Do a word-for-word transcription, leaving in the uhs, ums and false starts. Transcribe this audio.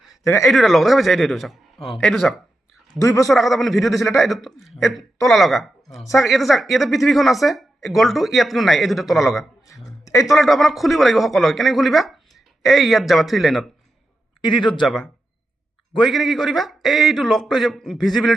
যেনে এইটো এটা লক দেখা পাইছে, এইটো এইটো চাওক। অঁ। এইটো চাওক, দুই বছৰ আগত আপুনি ভিডিঅ' দিছিলে এটা, এইটো এই তলা লগা। চাওক, ইয়াতে চাওক, ইয়াতে পৃথিৱীখন আছে, এই গ'লটো ইয়াত কিন্তু নাই। এই দুটা তলা লগা। এই তলাটো আপোনাক খুলিব লাগিব সকলোৱে। কেনেকৈ খুলিবা? এই ইয়াত যাবা, থ্ৰী লাইনত এডিটত যাবা, গৈ কিনে কি কৰিবা, এইটো লকটো যে ভিজিবিলিটি।